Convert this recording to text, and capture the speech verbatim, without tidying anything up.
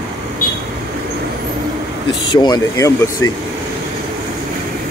Just showing the embassy.